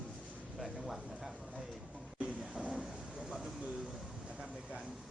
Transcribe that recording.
ปลัดจังหวัดนะครับให้ป้องกันเนี่ยขอความร่วมมือนะครับในการ